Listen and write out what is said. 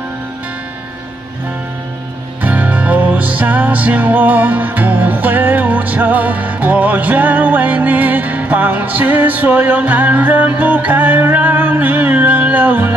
哦，相信我，无悔无求，我愿为你放弃所有。男人不该让女人流泪。